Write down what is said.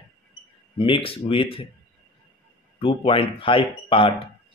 Mix with 2.5 part.